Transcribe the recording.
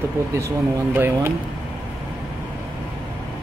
To put this one one by one.